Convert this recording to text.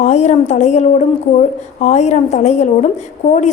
1000 தலைகளோடும் கோடி.